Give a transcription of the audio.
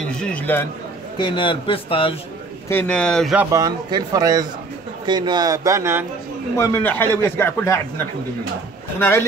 جنجلان، كاين ال pistache، كاين جابان، كاين fraise، كاين banane. المهم الحلويات كاع كلها عندنا الحمد لله. حنا غير.